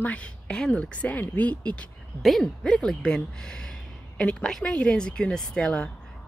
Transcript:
Mag eindelijk zijn wie ik ben, werkelijk ben. En ik mag mijn grenzen kunnen stellen.